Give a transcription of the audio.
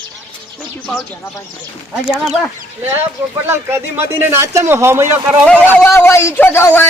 શું થયું પાછું જેના પાસે? હા, જાના બા. લે પોપટલાલ, કદી મદીને નાચમ હોમૈયો કરો. ઓ, ઓ, ઓ, ઈ ચો જાવ.